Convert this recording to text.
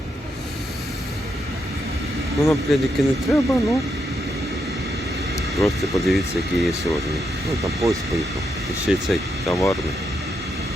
Ну, нам пледики не треба, ну. Просто подивіться, який є розмір. Ну, там поїзд поїхав. І ще й цей товарний.